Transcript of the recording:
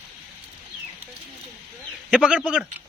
हे पकड पकड.